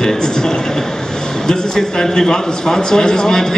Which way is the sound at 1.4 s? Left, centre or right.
Left.